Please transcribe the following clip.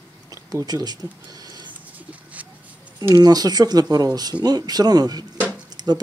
Так получилось, что на сучок напоролся. Ну, все равно.